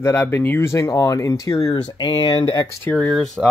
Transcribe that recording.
that I've been using on interiors and exteriors.